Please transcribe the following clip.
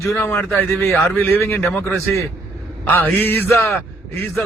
ಜೀವನ ಮಾಡ್ತಾ ಇದೀವಿ? Are we living in democracy? Is the